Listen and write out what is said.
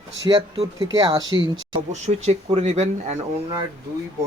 76 থেকে 80 ইঞ্চি, অবশ্যই চেক করে নেবেন। অ্যান্ড ওনার দুই।